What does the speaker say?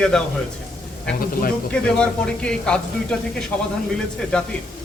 দেওয়া হয়েছে। এখন দুদককে দেওয়ার পরে কি এই কাজ দুইটা থেকে সমাধান মিলেছে জাতির?